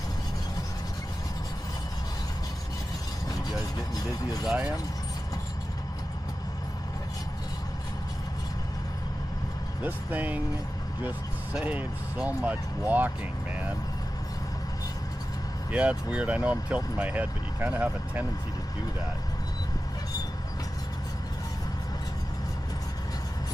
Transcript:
Are you guys getting dizzy as I am? This thing just saves so much walking, man. Yeah, it's weird. I know I'm tilting my head, but you kind of have a tendency to do that.